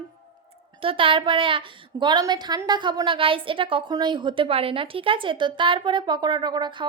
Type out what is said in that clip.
তো তারপরে গরমে ঠান্ডা খাবো না গাইস, এটা কখনোই হতে পারে না, ঠিক আছে? তো তারপরে পকোড়া টকোড়া খাওয়া।